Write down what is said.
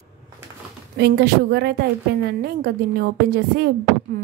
ఇంకా షుగర్ అయితే అయిపోయిందండి. ఇంకా దీన్ని ఓపెన్ చేసి.